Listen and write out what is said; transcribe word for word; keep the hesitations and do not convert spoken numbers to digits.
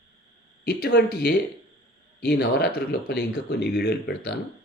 ఇటువంటియే ఈ నవరాత్రి లోపల ఇంకా కొన్ని వీడియోలు పెడతాను.